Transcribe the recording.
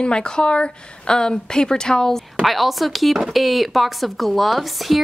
In my car, paper towels. I also keep a box of gloves here.